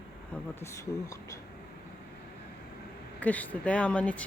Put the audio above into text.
Hava da soyuqdur. Qışdır da, amma neçə.